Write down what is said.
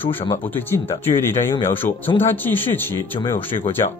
出什么不对劲的。据李占英描述，从他记事起就没有睡过觉。